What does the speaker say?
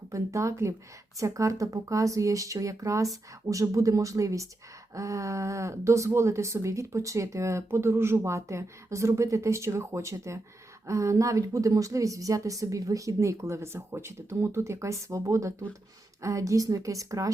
Пентаклів. Ця карта показує, що якраз уже буде можливість дозволити собі відпочити, подорожувати, зробити те, що ви хочете. Навіть буде можливість взяти собі вихідний, коли ви захочете. Тому тут якась свобода, тут дійсно якесь краще.